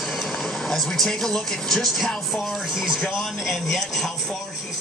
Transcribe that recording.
As we take a look at just how far he's gone and yet how far he's